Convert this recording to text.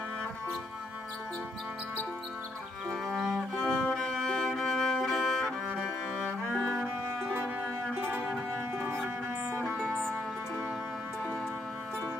(no speech)